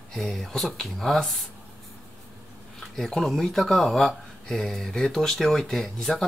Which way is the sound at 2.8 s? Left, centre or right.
Centre.